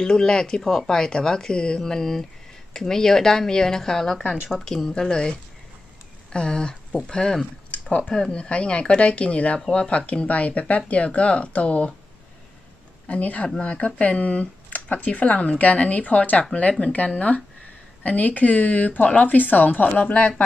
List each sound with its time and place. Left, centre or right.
0.0 s a woman's voice: centre
0.8 s a woman's voice: centre
6.3 s a woman's voice: left
8.4 s speech: left
13.1 s speech: left